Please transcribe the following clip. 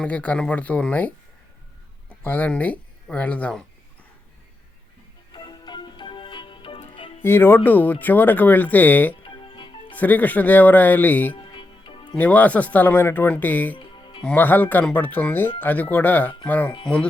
మనకి కనబడుతూ ఉన్నాయి. పదండి వెళదాం. ఈ రోడ్డు చివరకు వెళితే శ్రీకృష్ణదేవరాయలి నివాస స్థలమైనటువంటి మహల్ కనపడుతుంది. అది కూడా మనం ముందు.